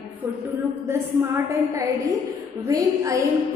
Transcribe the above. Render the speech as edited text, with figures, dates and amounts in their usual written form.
For to look the smart and tidy, when I am.